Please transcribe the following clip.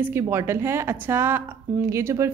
इसकी बॉटल है। अच्छा, ये जो।